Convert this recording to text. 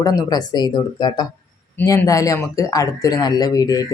ഒന്ന് പ്രസ് ചെയ്ത് കൊടുക്കുക കേട്ടോ. ഇനി എന്തായാലും നമുക്ക് അടുത്തൊരു നല്ല വീഡിയോ ആയിട്ട്.